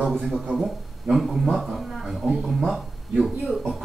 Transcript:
라고 생각하고 0, 아니 0, 6. 6.